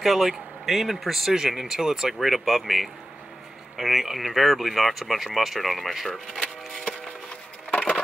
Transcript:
Got like aim and precision until it's like right above me, and it invariably knocks a bunch of mustard onto my shirt.